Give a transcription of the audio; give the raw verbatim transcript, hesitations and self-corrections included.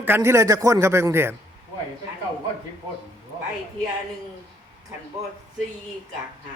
กันที่เลยจะค้นครับไปกรุงเทพ ว่าเป็นเก้าคนสิบคน ไปเทียหนึ่งขันบ่สี่กะหา